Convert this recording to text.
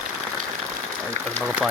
इकडं बघा.